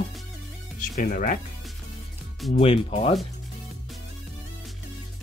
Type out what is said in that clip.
Spinarak, Wimpod.